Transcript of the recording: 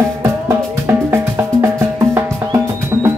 (no speech)